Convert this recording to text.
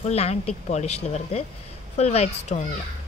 Full antique பாலிஷில் வருது, full white ஸ்டோனில்.